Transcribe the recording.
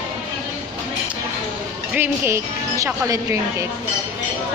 Dream cake. Chocolate dream cake.